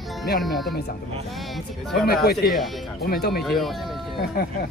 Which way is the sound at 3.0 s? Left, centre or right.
Left.